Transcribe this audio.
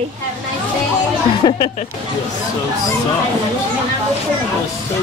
Have a nice day. You're so soft. You're so